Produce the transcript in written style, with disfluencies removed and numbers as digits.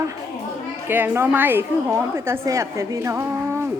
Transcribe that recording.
แกงหน่อไม้คือหอมเป็นตาแซ่บแต่พี่น้อง